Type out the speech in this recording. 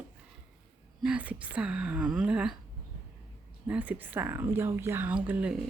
หน้า13นะคะ หน้า13ยาวๆกันเลย